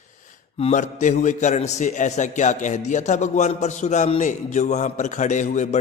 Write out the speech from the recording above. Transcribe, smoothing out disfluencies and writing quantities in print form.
मरते हुए कर्ण से ऐसा क्या कह दिया था भगवान परशुराम ने जो वहां पर खड़े हुए।